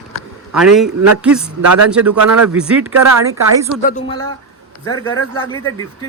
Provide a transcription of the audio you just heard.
आणि नक्कीच दादांच्या दुकानाला व्हिजिट करा आणि काही सुद्धा तुम्हाला जर गरज लागली तर.